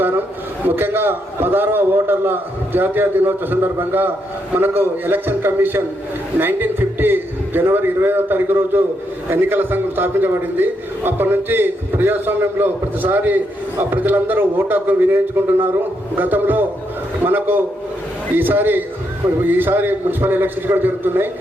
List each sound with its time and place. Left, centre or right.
0.8 s a man's voice: right